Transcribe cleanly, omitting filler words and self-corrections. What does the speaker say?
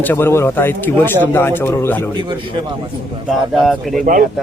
बरोबर होता, इतकी वर्ष तुम्ही दादांच्या बरोबर घालवली. दादाकडे मी आता.